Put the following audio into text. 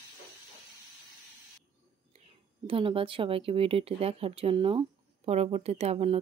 ধন্যবাদ সবাইকে ভিডিওটি দেখার জন্য। পরবর্তীতে আবার।